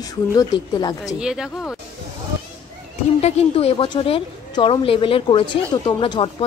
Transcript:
সুন্দর দেখতে লাগছে। ইয়ে দেখো, থিমটা কিন্তু এবছরের চরম লেভেলের করেছে, তো তোমরা ঝটপট।